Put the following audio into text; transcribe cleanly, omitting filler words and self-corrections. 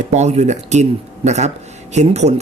ปองอยู่เนี่ยกินนะครับ เห็นผล